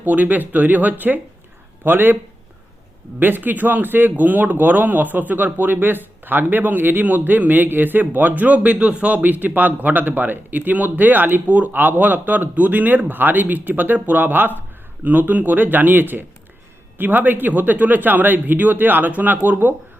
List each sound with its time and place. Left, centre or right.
0.0 s speech: right
3.2 s speech: right